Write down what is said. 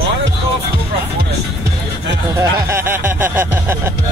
Olha como ficou pra fora.